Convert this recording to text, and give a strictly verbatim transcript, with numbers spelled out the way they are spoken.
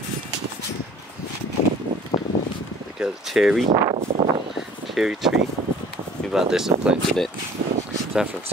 We got a cherry, cherry tree. We bought this and planted it. It's not from.